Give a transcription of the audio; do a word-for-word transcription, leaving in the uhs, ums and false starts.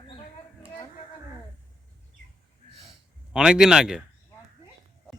অনেক দিন আগে।